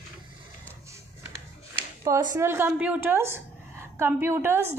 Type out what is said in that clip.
Personal computers. Computers